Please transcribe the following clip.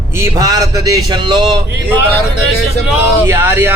ఈ భారతదేశంలో ఈ ఆర్య.